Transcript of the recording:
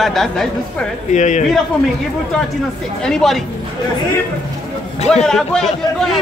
That's the spirit. Yeah. Read it for me. Hebrew 13:6. Anybody? Go ahead, go ahead, go ahead.